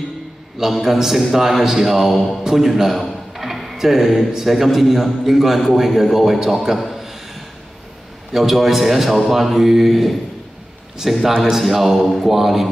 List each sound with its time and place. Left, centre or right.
0.6 s a man's voice: centre
8.3 s a man's voice: centre
11.0 s a man's voice: centre
11.6 s a man's voice: centre